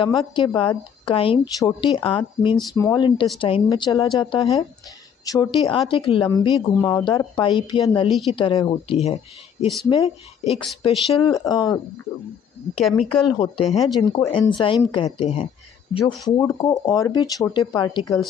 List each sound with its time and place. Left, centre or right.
0.0 s a woman's voice: centre
12.8 s speech: centre
14.1 s a woman's voice: centre